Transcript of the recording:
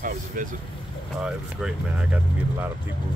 How was the visit? It was great, man. I got to meet a lot of people.